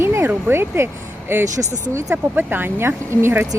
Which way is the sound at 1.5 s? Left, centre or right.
Right.